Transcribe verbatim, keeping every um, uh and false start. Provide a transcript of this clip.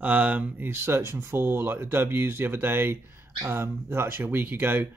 Um, he's searching for like the W's the other day, um, actually a week ago.